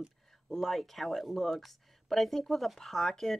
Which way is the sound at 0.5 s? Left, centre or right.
Centre.